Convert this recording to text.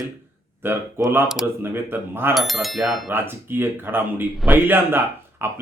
तर कोल्हापूरच नव्हे तर महाराष्ट्रातल्या राजकीय घडामोडी पहिल्यांदा आपल्या.